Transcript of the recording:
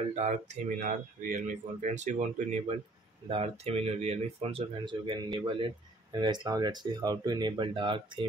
Dark theme in our Realme phone. Friends, you want to enable dark theme in your Realme phone, so friends, you can enable it. And guys, now let's see how to enable dark theme.